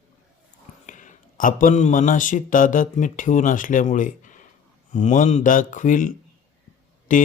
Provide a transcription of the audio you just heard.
आपण मनाशी तादात्म्य ठेवून असल्यामुळे मन दाखवील ते.